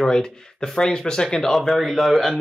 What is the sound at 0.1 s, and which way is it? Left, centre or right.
Speech, centre.